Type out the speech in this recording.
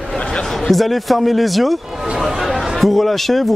Vous allez fermer les yeux, vous relâchez, vous